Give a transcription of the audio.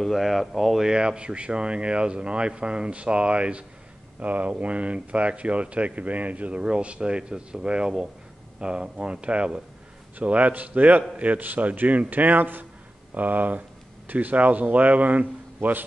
That all the apps are showing as an iPhone size, when in fact you ought to take advantage of the real estate that's available on a tablet. So that's it. It's June 10th, 2011, West.